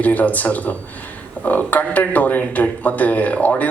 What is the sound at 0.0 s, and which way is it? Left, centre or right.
Speech, left.